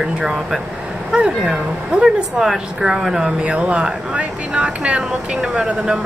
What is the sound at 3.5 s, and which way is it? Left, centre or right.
Speech, right.